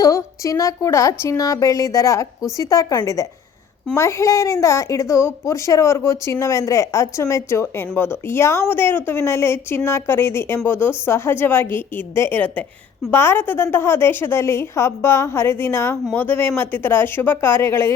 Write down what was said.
ಚಿನ್ನ ಕೂಡ ಚಿನ್ನ ಬೆಳ್ಳಿ ದರ ಕುಸಿತ ಕಂಡಿದೆ. ಮಹಿಳೆಯರಿಂದ ಹಿಡಿದು ಪುರುಷರವರೆಗೂ ಚಿನ್ನವೆಂದರೆ ಅಚ್ಚುಮೆಚ್ಚು ಎನ್ಬೋದು. ಯಾವುದೇ ಋತುವಿನಲ್ಲಿ ಚಿನ್ನ ಖರೀದಿ ಎಂಬುದು ಸಹಜವಾಗಿ ಇದ್ದೇ ಇರುತ್ತೆ. ಭಾರತದಂತಹ ದೇಶದಲ್ಲಿ ಹಬ್ಬ ಹರಿದಿನ, ಮದುವೆ ಮತ್ತಿತರ ಶುಭ ಕಾರ್ಯಗಳಿಗೆ.